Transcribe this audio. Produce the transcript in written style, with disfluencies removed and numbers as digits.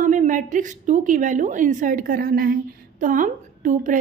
हमें मैट्रिक्स 2 की value insert कराना है, तो हम 2 प्रेस।